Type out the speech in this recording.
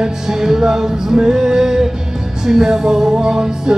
She loves me, she never wants to.